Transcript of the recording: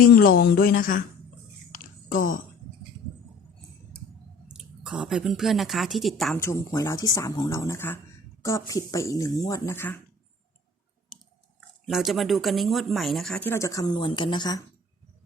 วิ่งลองด้วยนะคะ ก็ ขออภัยเพื่อนๆนะคะ ที่ติดตามชมหวยเราที่3ของเรานะคะ ก็ผิดไปอีกหนึ่งงวดนะคะ เราจะมาดูกันในงวดใหม่นะคะ ที่เราจะคำนวณกันนะคะ